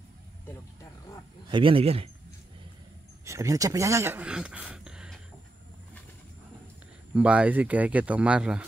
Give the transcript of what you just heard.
Te lo quitaron rápido. Ahí viene, ahí viene. Ahí viene, Chepe, ya, ya, ya. Va a decir que hay que tomarla.